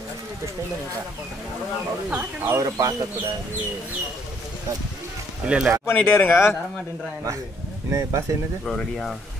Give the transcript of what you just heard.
அவரை பார்க்க கூடாது. இல்ல இல்ல, பண்ணிட்டே இருங்க. என்ன பாஸ், என்னது? ப்ரோ ரெடியா?